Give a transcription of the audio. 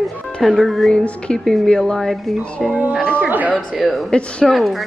Tender Greens keeping me alive these days. That is your go-to. It's so